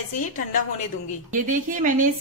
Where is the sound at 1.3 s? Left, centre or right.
Right.